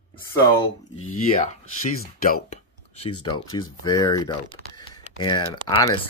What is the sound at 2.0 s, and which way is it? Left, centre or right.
Speech, left.